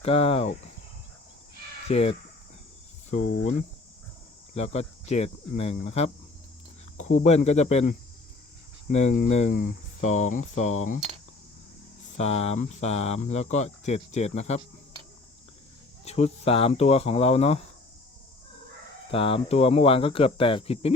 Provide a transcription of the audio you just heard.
9 7 0 แล้วก็ 7 1 นะครับ คู่เบิ้ลก็จะเป็น 1 1 2 2 3 3 แล้วก็ 7 7 นะครับ ชุด 3 ตัวของเราเนาะ3ตัวเมื่อวานก็เกือบแตกผิดไป